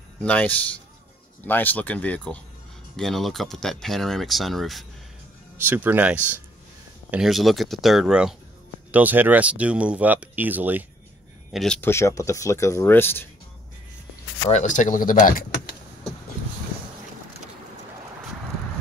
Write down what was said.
Nice, nice looking vehicle. Again, a look up at that panoramic sunroof. Super nice. And here's a look at the third row. Those headrests do move up easily and just push up with the flick of a wrist. All right, let's take a look at the back.